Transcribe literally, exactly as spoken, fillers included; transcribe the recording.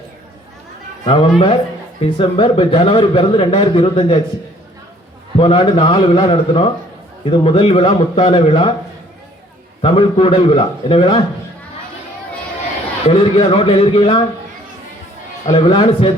November, December, இப்ப ஜனவரி பிறந்து ரெண்டாயிரத்தி இருபத்தஞ்சாச்சு. போன ஆண்டு நாலு விழா நடத்தினோம். இது முதல் விழா, முத்தான விழா, தமிழ் கூடல் விழா. என்ன விழா? எழுதிருக்கீங்களா? நோட்ல எழுதிருக்கீங்களா? அதுல விழான்னு சேர்த்து.